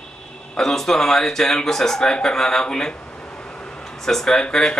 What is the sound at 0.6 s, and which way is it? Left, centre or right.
Speech, centre.